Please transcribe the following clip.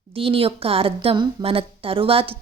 దీని యొక్క అర్థం మన తరువాతి.